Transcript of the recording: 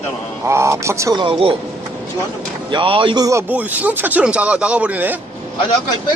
아, 박차고 나가고. 지금 완전. 야, 이거 뭐 승용차처럼 나가버리네. 아니, 아까.